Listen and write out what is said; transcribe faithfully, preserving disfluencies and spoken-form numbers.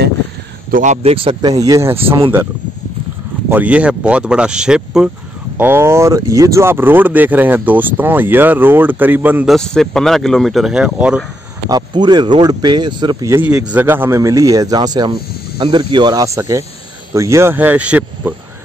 तो आप देख सकते हैं ये है समुंदर और ये है बहुत बड़ा शिप। और ये जो आप रोड देख रहे हैं दोस्तों, यह रोड करीबन दस से पंद्रह किलोमीटर है और आप पूरे रोड पे सिर्फ यही एक जगह हमें मिली है जहां से हम अंदर की ओर आ सके। तो यह है शिप।